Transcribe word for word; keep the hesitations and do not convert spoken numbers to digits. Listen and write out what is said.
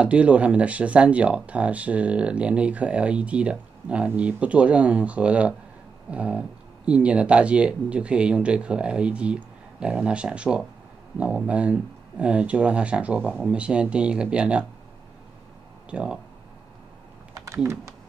Arduino 上面的十三角，它是连着一颗 L E D 的啊，你不做任何的呃硬件的搭接，你就可以用这颗 L E D 来让它闪烁。那我们嗯就让它闪烁吧。我们先定一个变量，叫 in。